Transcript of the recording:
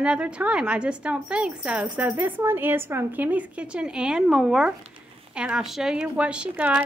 Another time. I just don't think so. So this one is from Kimmie's Kitchen and More, and I'll show you what she got.